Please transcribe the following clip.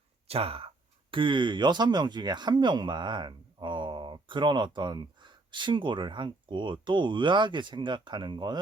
자, 그 6명 중에 1명만 그런 어떤 신고를 하고 또 의아하게 생각하는 거는.